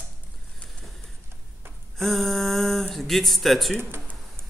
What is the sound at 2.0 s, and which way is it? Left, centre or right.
A man's voice, centre.